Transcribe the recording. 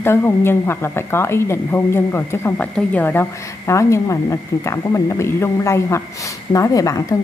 Tới hôn nhân hoặc là phải có ý định hôn nhân rồi chứ không phải tới giờ đâu. Đó, nhưng mà tình cảm của mình nó bị lung lay, hoặc nói về bản thân.